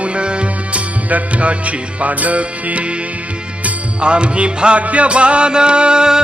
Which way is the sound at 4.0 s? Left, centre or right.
Right.